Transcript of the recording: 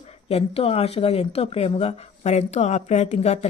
ఎంతో ఆశగా, ఎంతో ప్రేమగా, మరెంతో ఆప్యాయతంగా.